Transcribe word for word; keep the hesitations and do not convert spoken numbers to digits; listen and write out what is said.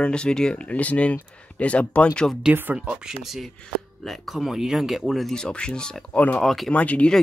In this video, listening, there's a bunch of different options here. Like, come on, you don't get all of these options like on our arcade. Imagine you don't.